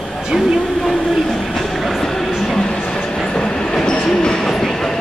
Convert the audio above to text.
14番乗り場から快速列車が発車します。ご注意ください。